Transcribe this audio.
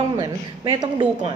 เหมือนแม่ต้องดูก่อน